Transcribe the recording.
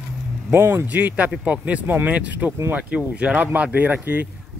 Bom dia, Itapipoca. Nesse momento estou com aqui o Geraldo Madeira aqui.